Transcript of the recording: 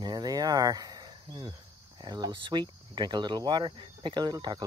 There they are. Ooh, have a little sweet, drink a little water, pick a little, talk a